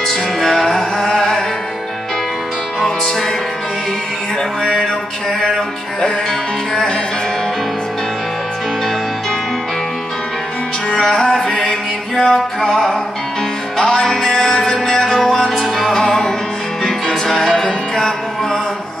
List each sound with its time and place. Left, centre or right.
0.0 s music: centre
4.4 s music: centre
10.9 s music: centre